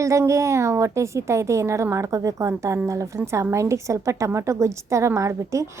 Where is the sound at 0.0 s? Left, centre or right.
Right.